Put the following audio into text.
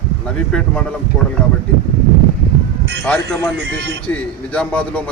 నవీపేట మండలం కోడలు కాబట్టి కార్యక్రమాన్ని ఉద్దేశించి నిజామాబాద్లో.